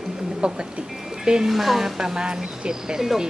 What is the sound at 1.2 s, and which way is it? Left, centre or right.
Speech, right.